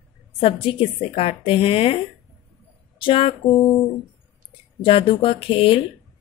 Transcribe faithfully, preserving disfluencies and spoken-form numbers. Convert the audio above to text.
सब्जी किससे काटते हैं? चाकू। जादू का खेल।